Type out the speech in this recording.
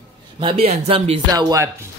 Mabe ya Nzambe eza wapi?